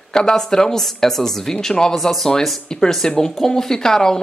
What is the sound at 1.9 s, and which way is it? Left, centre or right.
Speech, centre.